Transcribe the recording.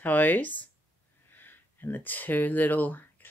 Toes and the two little